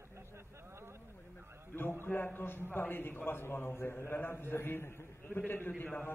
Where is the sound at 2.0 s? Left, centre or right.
Left.